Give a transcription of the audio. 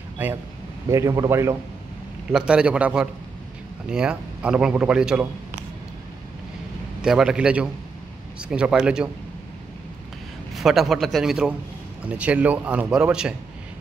અહીંયા બે team photo પાડી લો, લખતા રહેજો ફટાફટ. અને અહીંયા આનો પણ ફોટો પાડી લો. ચલો, ત્યારબાદ લખી લેજો, સ્ક્રીનશોટ પાડી લેજો, ફટાફટ લખતા રહેજો મિત્રો. અને છેલ્લો આનો, બરોબર છે.